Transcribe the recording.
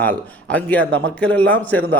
அங்கே அந்த மக்கள் எல்லாம் சேர்ந்து.